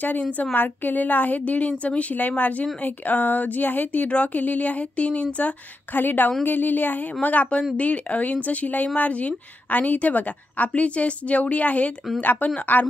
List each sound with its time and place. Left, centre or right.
0.4 s a woman's voice: left
5.9 s a woman's voice: left